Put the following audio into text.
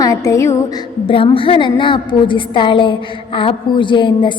ಮಾತೆಯು ಬ್ರಹ್ಮನನ್ನು ಪೂಜಿಸ್ತಾಳೆ. ಆ ಪೂಜೆಯಿಂದ.